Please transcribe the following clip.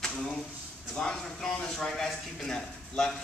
Boom. As long as we're throwing this right, guys, keeping that left